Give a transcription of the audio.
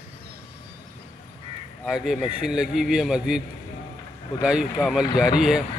आगे मशीन लगी हुई है, मज़ीद खुदाई का अमल जारी है।